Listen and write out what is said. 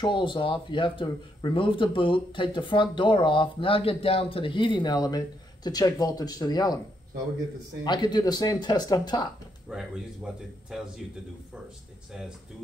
Controls off, you have to remove the boot, take the front door off, now get down to the heating element to check voltage to the element. So I would get the same. I could do the same test up top. Right, which is what it tells you to do first. It says do